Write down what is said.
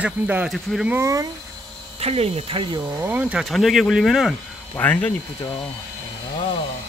시작합니다. 제품 이름은 탈리온입니다. 탈리온. 자, 저녁에 굴리면은 완전 이쁘죠.